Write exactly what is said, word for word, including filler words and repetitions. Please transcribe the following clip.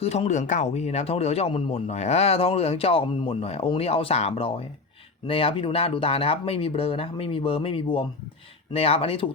คือทองเหลืองเก่าพี่นะทองเหลืองจะออกหม่นๆหน่อยอ่าทองเหลืองจะออกหม่นๆหน่อย องค์นี้เอาสามร้อย นะครับพี่ดูหน้าดูตานะครับ ไม่มีเบลอนะ ไม่มีเบลอไม่มีบวม นะครับอันนี้ถูก